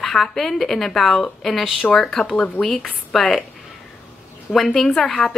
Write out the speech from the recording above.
Happened in a short couple of weeks, but when things are happening